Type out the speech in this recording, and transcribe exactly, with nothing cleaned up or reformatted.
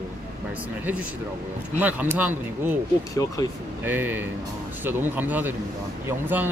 말씀을 해주시더라고요. 정말 감사한 분이고 꼭 기억하겠습니다. 네, 아, 진짜 너무 감사드립니다. 이 영상.